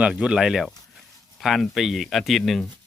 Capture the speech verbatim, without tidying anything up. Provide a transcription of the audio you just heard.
มือกหยุดไหลแล้ว ผ่านไปอีกอาทิตย์หนึ่ง